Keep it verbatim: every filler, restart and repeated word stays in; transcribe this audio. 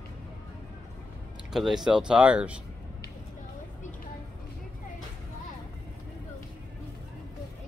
Because they sell tires. No, it's because if your tire's flat, you go, you, you go.